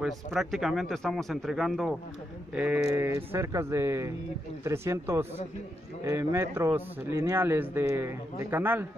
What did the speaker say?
Pues prácticamente estamos entregando cerca de 300 metros lineales de canal.